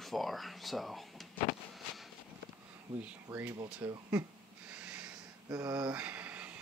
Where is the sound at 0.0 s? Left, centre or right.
Centre.